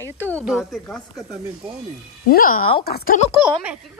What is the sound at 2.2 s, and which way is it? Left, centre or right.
Speech, left.